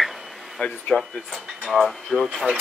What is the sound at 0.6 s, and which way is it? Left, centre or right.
Speech, centre.